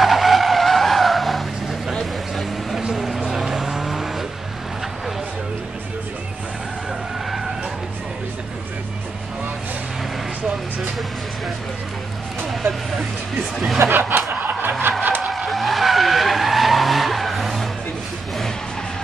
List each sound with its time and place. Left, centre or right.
0.0 s vehicle: centre
2.8 s vehicle: centre
13.7 s music: right
15.2 s vehicle: centre